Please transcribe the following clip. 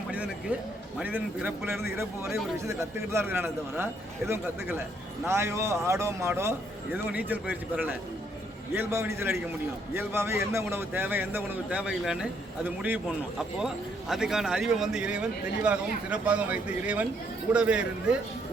மனிதனுக்கு மனிதன் பிறப்பிலிருந்து இறப்பு வரை ஒரு விஷயத்தை கற்றுக்கிட்டு தான் இருக்கிறானே தவிர எதுவும் கற்றுக்கல. நாயோ ஆடோ மாடோ எதுவும் நீச்சல் பயிற்சி பெறலை. இயல்பாகவே நீச்சல் அடிக்க முடியும். இயல்பாகவே என்ன உணவு தேவை எந்த உணவு தேவையில்லைன்னு அது முடிவு பண்ணும். அப்போது அதுக்கான அறிவை வந்து இறைவன் தெளிவாகவும் சிறப்பாகவும் வைத்து இறைவன் கூடவே இருந்து.